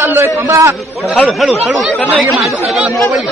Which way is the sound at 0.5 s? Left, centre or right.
Right.